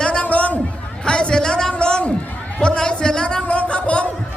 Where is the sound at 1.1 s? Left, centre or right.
Centre.